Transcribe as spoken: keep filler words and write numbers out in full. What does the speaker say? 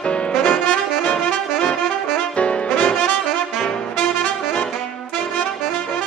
(no speech)